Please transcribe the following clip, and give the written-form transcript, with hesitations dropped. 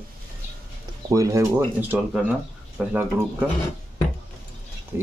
कोयल है वो इंस्टॉल करना पहला ग्रुप का। तो।